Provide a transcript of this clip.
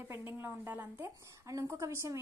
పెండింగ్లో ఉండాలంతే. అండ్ ఇంకొక విషయం.